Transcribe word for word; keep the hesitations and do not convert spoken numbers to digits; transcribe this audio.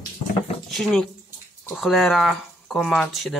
Silnik Kohlera Command siedem.